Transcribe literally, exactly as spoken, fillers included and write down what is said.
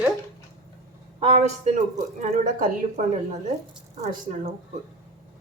ആവശ്യത്തിന് ഉപ്പ്, ഞാനിവിടെ കല്ലുപ്പാണ് ഇടുന്നത്. ആവശ്യത്തിനുള്ള ഉപ്പ്.